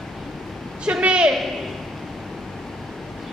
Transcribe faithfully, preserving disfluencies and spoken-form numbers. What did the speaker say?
Shimmy.